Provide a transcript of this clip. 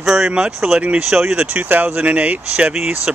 Very much for letting me show you the 2008 Chevy.